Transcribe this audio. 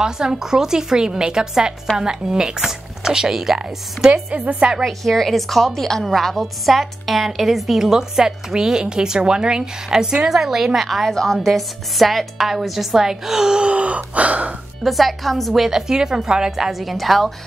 Awesome cruelty-free makeup set from NYX to show you guys. This is the set right here. It is called the Unraveled set, and it is the Lookset 3 in case you're wondering. As soon as I laid my eyes on this set, I was just like, the set comes with a few different products, as you can tell.